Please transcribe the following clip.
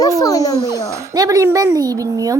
Nasıl oynanıyor? Ne bileyim, ben de iyi bilmiyorum.